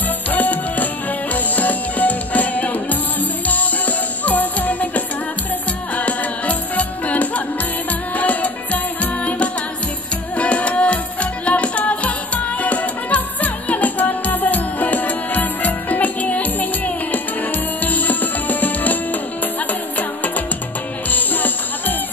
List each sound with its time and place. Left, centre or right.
0.3 s music: left
21.1 s music: left